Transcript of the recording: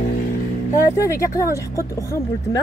Tura dagi aql-aɣ nleḥq-d uxxam n weltma.